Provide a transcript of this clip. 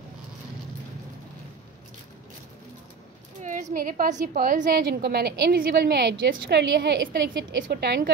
मेरे पास ये पर्ल्स हैं जिनको मैंने इनविजिबल में एडजस्ट कर लिया है। इस तरीके से इसको टर्न कर।